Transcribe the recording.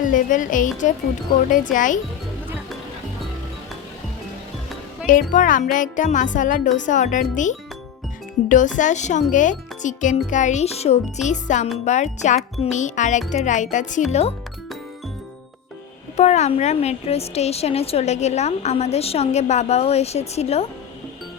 Level 8-এ food কোর্টে যাই। এরপর আমরা একটা মাসালা ডোসা অর্ডার দিই। ডোসার সঙ্গে চিকেন কারি, সবজি, সাম্বার, চাটনি আর একটা রায়তা ছিল। এরপর আমরা মেট্রো স্টেশনে চলে গেলাম। আমাদের সঙ্গে বাবাও এসেছিল।